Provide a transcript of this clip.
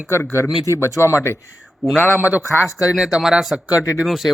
ભયંકર ગરમીથી બચવા માટે ઉનાળામાં તો ખાસ કરીને તમારા શક્કરટેટીનું સેવન.